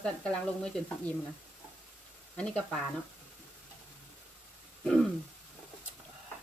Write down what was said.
กำลังลงมือจนสิอิ่มนะ อันนี้ก็ปลาเนาะ